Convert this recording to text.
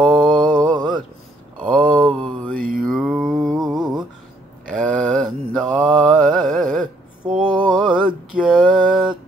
Thought of you, and I forget.